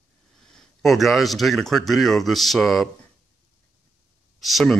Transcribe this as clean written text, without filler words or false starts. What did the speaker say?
Well, guys, I'm taking a quick video of this Simmons.